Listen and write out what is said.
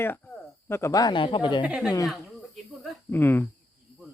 อะ แล้วก็บ้านนะ ถ้าบ่ใจ้